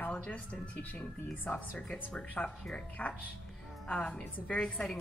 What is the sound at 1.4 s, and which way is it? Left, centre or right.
Speech, left.